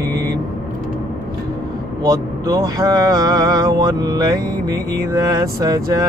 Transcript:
والضحى والليل إذا سجى.